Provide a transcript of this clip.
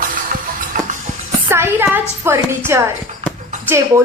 Sairaj furniture, जे बोल.